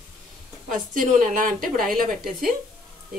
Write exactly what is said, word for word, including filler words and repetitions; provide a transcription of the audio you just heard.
పచ్చి నూనె ఎలా అంటే ఇప్పుడు ఐలో పెట్టేసి.